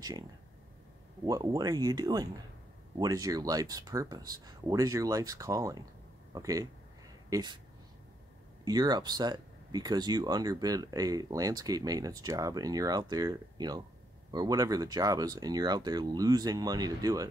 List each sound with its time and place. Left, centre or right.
1.2 s speech: centre
8.6 s speech: centre